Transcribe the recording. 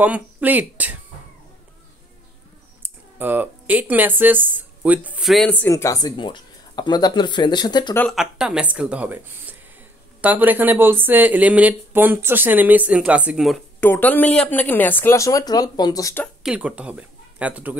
Complete 8 matches with friends in classic mode. আপনাদের আপনার ফ্রেন্ডদের সাথে টোটাল 8টা ম্যাচ খেলতে হবে। তারপর এখানে বলছে eliminate 50 enemies in classic mode. Total মিলিয়ে আপনাকে ম্যাচ খেলার সময় টোটাল 50টা কিল করতে হবে। এতটুকু।